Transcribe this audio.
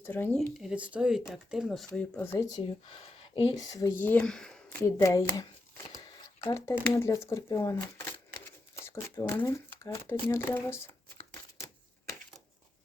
Стороні і відстоюйте активно свою позицію і свої ідеї. Карта дня для Скорпіона. Скорпіони, карта дня для вас.